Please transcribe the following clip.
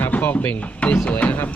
ครับคอกเบ่งได้สวยนะครับ